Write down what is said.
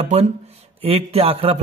आपण 1 ते 11.